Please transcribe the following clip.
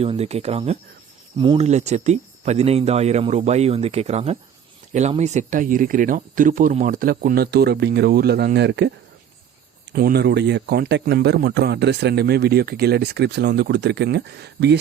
வந்து கேட்குறாங்க. 3,15,000 ரூபாய் வந்து கேட்குறாங்க. எல்லாமே செட்டாக இருக்கிற இடம் திருப்பூர் மாவட்டத்தில் குன்னத்தூர் அப்படிங்கிற ஊரில் தாங்க இருக்குது. ஓனருடைய கான்டாக்ட் நம்பர் மற்றும் அட்ரஸ் ரெண்டுமே வீடியோக்கு கீழே டிஸ்கிரிப்ஷனில் வந்து கொடுத்துருக்குங்க. பிஎஸ்.